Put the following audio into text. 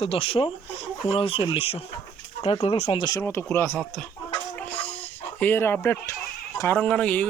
1000, উনার 4000, প্রায় টোটাল 50-এর মতো কুড়া আছে আঁত্তে। এই এর আপডেট কারণ গানা।